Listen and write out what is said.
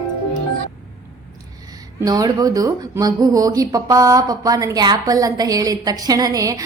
ನೋಡ್ಬೋದು, ಮಗು ಹೋಗಿ ಪಪ್ಪ ಪಪ್ಪ ನನಗೆ ಆ್ಯಪಲ್ ಅಂತ ಹೇಳಿದ ತಕ್ಷಣನೇ.